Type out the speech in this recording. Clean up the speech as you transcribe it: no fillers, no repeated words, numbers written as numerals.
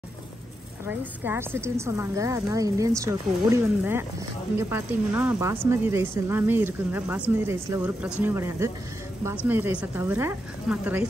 Rice ஸ்கேர்சிட்டின்னு சொன்னாங்க, அதனால Indian ஸ்டோருக்கு ஓடி வந்தேன். இங்கே பார்த்தீங்கன்னா பாஸ்மதி ரைஸ் எல்லாமே இருக்குங்க. பாஸ்மதி ரைஸில் ஒரு பிரச்சனையும் கிடையாது. பாஸ்மதி ரைஸை தவிர மற்ற ரைஸ்.